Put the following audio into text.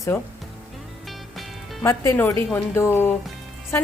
ಮತ್ತು ನೋಡಿ, ಒಂದು ಸಣ್ಣ.